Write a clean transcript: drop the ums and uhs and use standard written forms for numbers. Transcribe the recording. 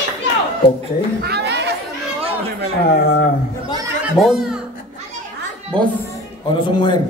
Ok. ¿Vos? ¿Vos? ¿O no sos mujer?